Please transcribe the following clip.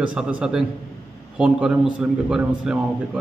সাথে সাথে ফোন করে, মুসলিমকে করে, মুসলিম আমাকে করে।